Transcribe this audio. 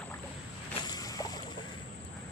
(no speech)